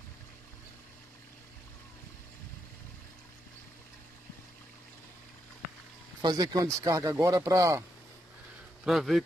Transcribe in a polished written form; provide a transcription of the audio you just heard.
Fazer aqui uma descarga agora para ver.